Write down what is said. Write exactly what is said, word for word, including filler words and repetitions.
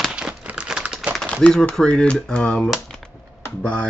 These were created um, by